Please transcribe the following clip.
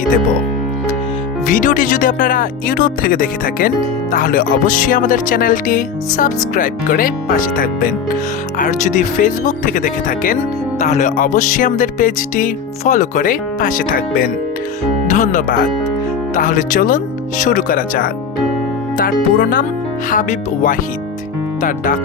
দেব। ভিডিওটি যদি আপনারা ইউটিউব থেকে দেখে থাকেন তাহলে অবশ্যই আমাদের চ্যানেলটি সাবস্ক্রাইব করে পাশে থাকবেন। আর যদি ফেসবুক থেকে দেখে থাকেন তাহলে অবশ্যই আমাদের পেজটি ফলো করে পাশে থাকবেন। ধন্যবাদ। তাহলে চলুন শুরু করা যাক। তার পুরো নাম হাবিব ওয়াহিদ। তার ডাক